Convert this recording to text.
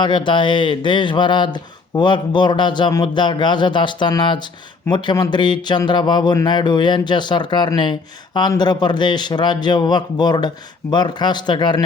लागत आहे. देशभरात वक्फ बोर्डाचा मुद्दा गाजत असतानाच मुख्यमंत्री चंद्राबाबू नायडू यांच्या सरकारने आंध्र प्रदेश राज्य वक्फ बोर्ड बरखास्त करण्या.